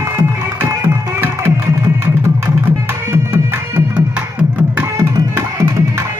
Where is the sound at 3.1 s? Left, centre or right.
Right.